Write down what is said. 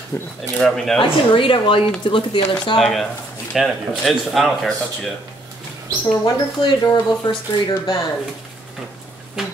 And you wrote me notes. I can read it while you look at the other side. Okay. You can if you want. I don't care. It's up to you. For wonderfully adorable first grader Ben.